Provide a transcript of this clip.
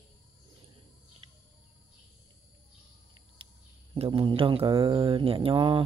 Nkawd mus nrog nkawd niam nyob.